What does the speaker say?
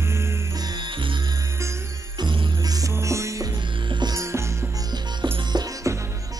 Only for you.